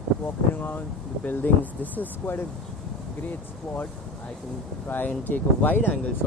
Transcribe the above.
Walking around the buildings, this is quite a great spot. I can try and take a wide angle shot.